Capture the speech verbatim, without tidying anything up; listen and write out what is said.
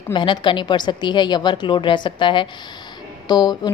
मेहनत करनी पड़ सकती है या वर्कलोड रह सकता है, तो उन।